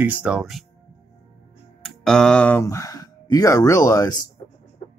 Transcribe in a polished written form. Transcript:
Peace dollars. You gotta realize.